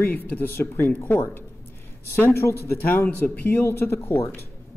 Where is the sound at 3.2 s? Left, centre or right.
Left.